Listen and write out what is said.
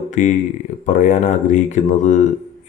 പറയാനാഗ്രഹിക്കുന്നത്.